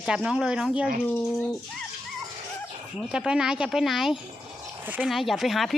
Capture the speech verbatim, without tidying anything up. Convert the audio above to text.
จับน้องเลยน้องเยี่ยวอยู่ หนูจะไปไหนจะไปไหน จะไปไหนอย่าไปหาพี่